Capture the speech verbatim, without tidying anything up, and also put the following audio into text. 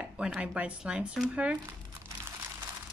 When I buy slimes from her.